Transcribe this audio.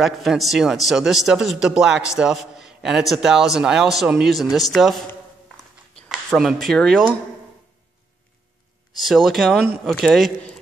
Fence sealant. So this stuff is the black stuff, and it's 1,000. I also am using this stuff from Imperial Silicone, okay?